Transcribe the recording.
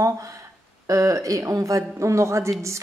Et on aura des discussions.